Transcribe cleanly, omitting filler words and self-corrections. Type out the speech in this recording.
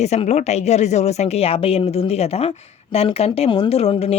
దేశంలో tiger reserve సంఖ్య 58 ఉంది కదా, దానికంటే ముందు 2.